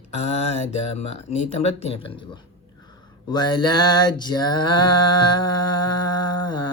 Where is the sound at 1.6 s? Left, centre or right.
Left.